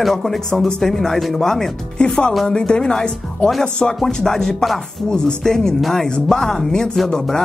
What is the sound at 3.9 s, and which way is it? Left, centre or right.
Speech, centre.